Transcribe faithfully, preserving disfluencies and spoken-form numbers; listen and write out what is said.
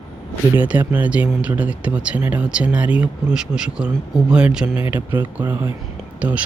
ভিডিওতে আপনারা যে মন্ত্রটা দেখতে পাচ্ছেন এটা হচ্ছে নারী ও পুরুষ বশীকরণ উভয়ের জন্য এটা প্রয়োগ করা হয়। তো।